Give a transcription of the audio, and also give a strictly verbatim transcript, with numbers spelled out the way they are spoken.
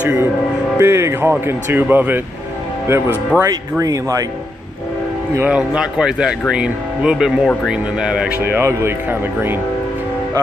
Tube, big honking tube of it that was bright green, like, well, not quite that green, a little bit more green than that actually, ugly kind of green.